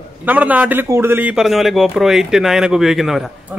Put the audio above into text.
നമ്മുടെ നാട്ടിൽ കൂടുതൽ ഈ പറഞ്ഞ പോലെ GoPro 8, 9 ഒക്കെ ഉപയോഗിക്കുന്നവരാ.